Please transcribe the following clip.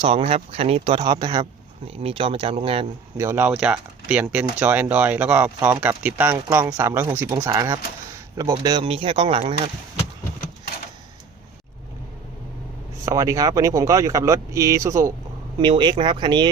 2นะครับ คันนี้ตัวท็อปนะครับนี่มีจอมาจากโรงงาน เดี๋ยวเราจะเปลี่ยนเป็นจอ Android แล้วก็พร้อมกับติดตั้งกล้อง 360 องศานะครับ ระบบเดิมมีแค่กล้องหลังนะครับ สวัสดีครับ วันนี้ผมก็อยู่กับรถ Isuzu Mu X นะครับ คันนี้